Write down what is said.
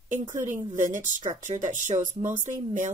including lineage structure that shows mostly male